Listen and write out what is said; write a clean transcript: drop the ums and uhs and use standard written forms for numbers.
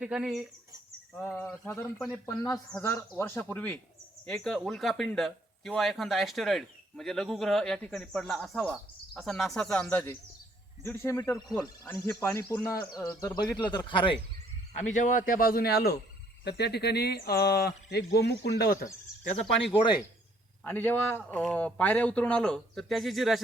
ठिकाणी साधारणपणे 50,000 वर्षापूर्वी एक उल्कापिंड किंवा एखादा ॲस्टेरॉइड म्हणजे लघुग्रह या ठिकाणी पडला असावा असा नासाचा अंदाज आहे. 150 मीटर खोल आणि हे पाणी पूर्ण जर बघितलं तर खारं आहे. आम्ही जेव्हा त्या बाजूने आलो तर त्या ठिकाणी एक गोमुख कुंड होतं, त्याचं पाणी गोड आहे. आणि जेव्हा पायऱ्या उतरून आलो तर त्याची जी रचना.